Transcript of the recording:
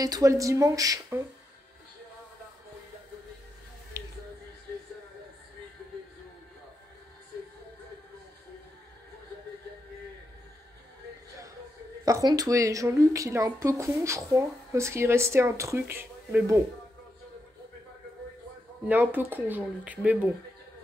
Étoile dimanche, hein. Par contre, ouais, Jean-Luc, il est un peu con, je crois, parce qu'il restait un truc, mais bon. Il est un peu con, Jean-Luc, mais bon.